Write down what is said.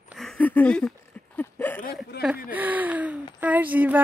Git. Bırak bırak beni. Her şeyi ben.